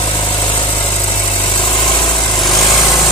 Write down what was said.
(no speech)